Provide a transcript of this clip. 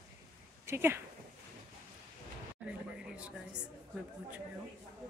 ठीक है। गाइस, मैं पहुंच चुकी हूँ।